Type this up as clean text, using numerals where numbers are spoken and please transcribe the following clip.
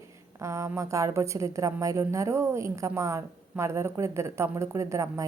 మాకు ఆడపడుచులు ఇద్దరు అమ్మాయిలు ఉన్నారు. ఇంకా మా మరదలు కూడా ఇద్దరు, తమ్ముడు కూడా ఇద్దరు అమ్మాయిలు.